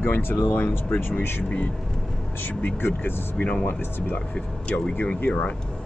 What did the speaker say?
Going to the Lionsbridge, and we should be good, because we don't want this to be like 50. Yo, we going here, right?